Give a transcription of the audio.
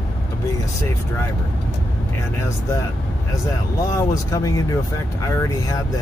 of being a safe driver. And as that law was coming into effect, I already had that.